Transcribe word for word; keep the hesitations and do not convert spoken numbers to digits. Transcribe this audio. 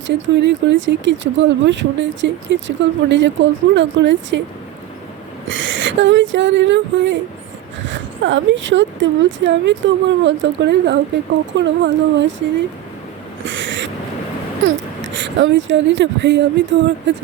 তৈরি করেছি, কিছু গল্প শুনেছি, কিছু গল্প নিজে কল্পনা করেছি। আমি জানি না ভাই, আমি সত্যি বলছি, আমি তোমার মতো করে কাউকে কখনো ভালোবাসিনি। আমি জানি না ভাই, আমি তোমার কাছে।